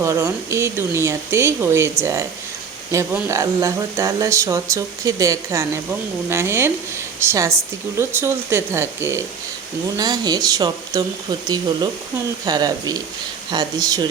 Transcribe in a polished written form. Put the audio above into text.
ধরন এই দুনিয়াতেই হয়ে যায় এবং আল্লাহ তাআলা স্বচক্ষে দেখান এবং গুনাহের শাস্তিগুলো চলতে থাকে। গুনাহের সপ্তম ক্ষতি হলো খুন খারাপি। হাদিস।